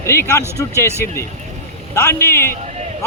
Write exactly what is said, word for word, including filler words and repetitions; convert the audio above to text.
Reconstitute చేసింది. దాన్ని.